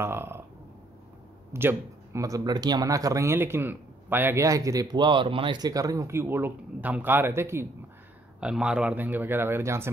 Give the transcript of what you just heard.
जब मतलब लड़कियां मना कर रही हैं, लेकिन पाया गया है कि रेप हुआ, और मना इसलिए कर रही हूँ कि वो लोग धमका रहे थे कि मार वार देंगे वगैरह वगैरह, जान से।